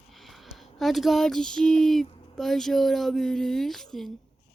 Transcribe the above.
Hadi kardeşim, başarabilirsin.